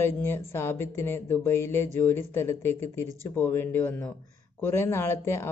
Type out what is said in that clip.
കഴിഞ്ഞ് സാബിത്തിന് ദുബൈയിലെ ജോലി സ്ഥലത്തേക്ക് തിരിച്ചു പോവേണ്ടി വന്നു. കുറെ നാളത്തെ.